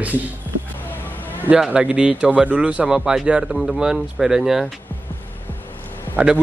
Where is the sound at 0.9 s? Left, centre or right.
Left.